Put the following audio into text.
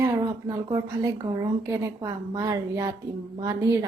আৰু আপোনালোকৰ ফালে গৰম কেনেকুৱা? আমাৰ ইয়াত ইমানেই।